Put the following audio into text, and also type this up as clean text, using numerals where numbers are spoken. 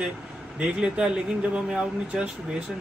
देख लेता है, लेकिन जब हमें आप अपनी chest, waste and